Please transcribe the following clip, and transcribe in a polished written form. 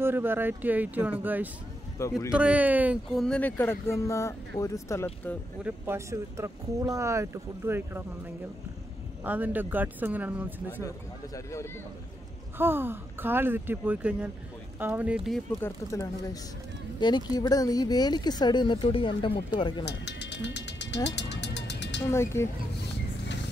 ഒരു വെറൈറ്റി ഐറ്റമാണ് ഗൈസ്. ഇത്രയും കുന്നിന് കിടക്കുന്ന ഒരു സ്ഥലത്ത് ഒരു പശു ഇത്ര കൂളായിട്ട് ഫുഡ് കഴിക്കണമെന്നുണ്ടെങ്കിൽ അതിന്റെ ഗട്ട്സ് എങ്ങനെയാണെന്ന് ചിന്തിച്ച് നോക്കും. ഹാ, കാല് തെറ്റി പോയി കഴിഞ്ഞാൽ അവന് ഡീപ്പ് ഗർത്തത്തിലാണ് ഗൈസ്. എനിക്ക് ഇവിടെ നിന്ന് ഈ വേലിക്ക് സൈഡ് നിന്നിട്ടൂടി എന്റെ മുട്ട് പറിക്കണേ. ഒന്ന് നോക്കി.